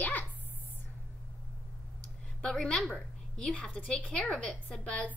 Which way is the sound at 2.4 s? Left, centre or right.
Centre.